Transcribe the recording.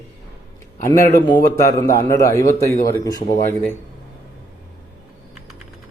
12:36ರಿಂದ 12:55ವರೆಗೂ ಶುಭವಾಗಿದೆ.